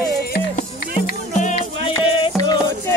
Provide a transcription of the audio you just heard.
Ndibuno bwa Yesu.